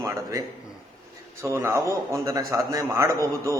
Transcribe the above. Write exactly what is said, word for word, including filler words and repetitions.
ಮಾಡಿದ್ವಿ. ಸೊ ನಾವು ಒಂದನ್ನ ಸಾಧನೆ ಮಾಡಬಹುದು.